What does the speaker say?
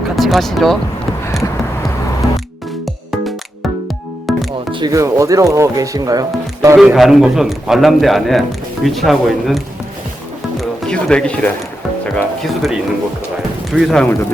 같이 가시죠. 지금 어디로 가고 계신가요? 지금 가는 곳은 관람대 안에 위치하고 있는 기수 대기실에 제가 기수들이 있는 곳으로 가요. 주의사항을 좀.